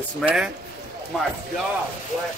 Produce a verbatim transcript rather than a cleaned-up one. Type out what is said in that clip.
Man. My God, black.